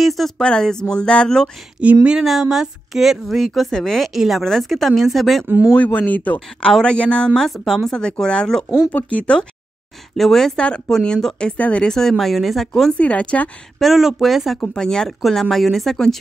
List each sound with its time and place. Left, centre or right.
0.0 s speech: centre
0.4 s speech: centre
1.8 s speech: right
2.5 s a woman's voice: centre
4.1 s a woman's voice: centre
5.9 s speech: left
6.7 s speech: centre
7.4 s speech: centre; by 9.5 s left
10.1 s speech: centre
11.3 s speech: left
11.8 s a woman's voice: centre
12.9 s speech: left
13.7 s a woman's voice: centre
14.8 s a woman's voice: centre